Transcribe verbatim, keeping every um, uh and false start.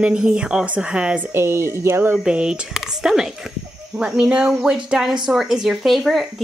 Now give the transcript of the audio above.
And then he also has a yellow beige stomach. Let me know which dinosaur is your favorite.